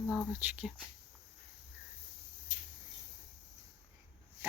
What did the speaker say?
Лавочки.